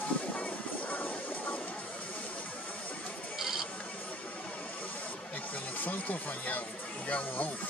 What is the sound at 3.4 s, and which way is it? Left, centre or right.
Clock, centre.